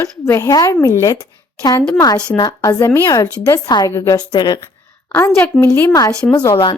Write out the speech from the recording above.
Ve her millet kendi marşına azami ölçüde saygı gösterir. Ancak milli marşımız olan.